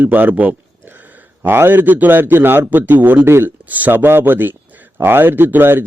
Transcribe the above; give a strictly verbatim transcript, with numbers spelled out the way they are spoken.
பார்ப்போம். ஆயிரத்தி தொள்ளாயிரத்தி நாற்பத்தி ஒன்றில் சபாபதி, ஆயிரத்தி தொள்ளாயிரத்தி.